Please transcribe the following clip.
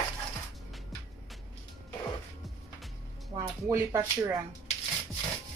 One whole heap of shirang.